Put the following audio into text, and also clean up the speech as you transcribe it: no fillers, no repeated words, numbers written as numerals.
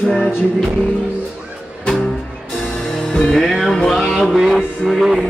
Tragedies. And while we sleep.